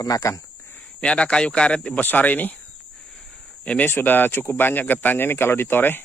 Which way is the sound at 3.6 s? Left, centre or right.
Left.